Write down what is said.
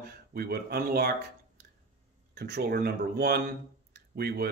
We would unlock controller number 1. We would